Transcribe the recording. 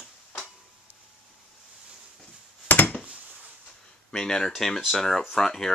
Main entertainment center up front here.